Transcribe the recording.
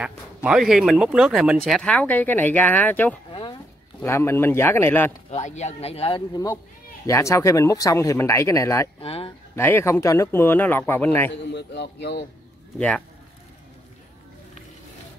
Mỗi khi mình múc nước thì mình sẽ tháo cái này ra hả chú? Là mình dỡ cái này lên. Lại giờ này lên thì múc. Dạ, sau khi mình múc xong thì mình đẩy cái này lại. Để không cho nước mưa nó lọt vào bên này. Lọt vô. Dạ.